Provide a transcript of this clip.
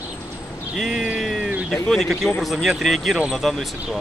И никто никаким образом не отреагировал на данную ситуацию.